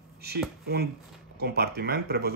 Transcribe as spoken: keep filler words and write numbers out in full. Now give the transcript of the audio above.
Și un compartiment prevăzut.